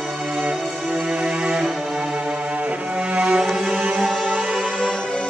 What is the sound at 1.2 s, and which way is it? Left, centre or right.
Music, right.